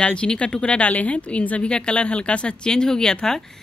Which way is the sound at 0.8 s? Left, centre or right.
Left.